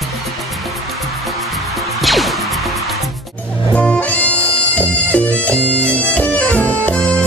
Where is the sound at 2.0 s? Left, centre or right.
Centre.